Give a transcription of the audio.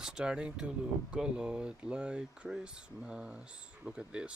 Starting to look a lot like Christmas. Look at this.